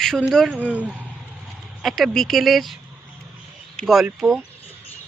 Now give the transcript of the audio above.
সুন্দর একটা বিকেলের গল্প।